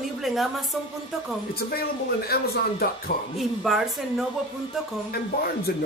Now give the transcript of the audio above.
En Amazon.com. It's available in Amazon.com. In barnesandnoble.com. And Barnes &